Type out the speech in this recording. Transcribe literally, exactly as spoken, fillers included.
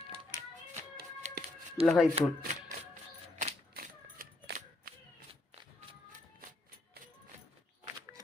மிளகாய்த்தூள்.